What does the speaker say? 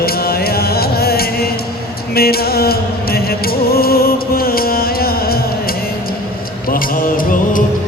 आया है, मेरा महबूब आया है, बहारों।